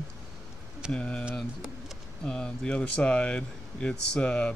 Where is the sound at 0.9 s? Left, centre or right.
Centre.